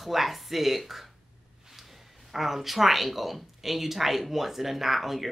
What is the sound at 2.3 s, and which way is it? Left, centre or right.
Speech, centre.